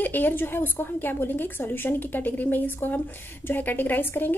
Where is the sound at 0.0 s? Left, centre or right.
Left.